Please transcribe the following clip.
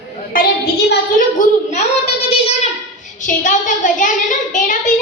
अरे दिदी बाजून गुरु न होतं कधी जाणं. शेगावचा गजानन बेडा.